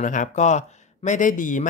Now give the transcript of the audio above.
นะครับ ก็ไม่ได้ดี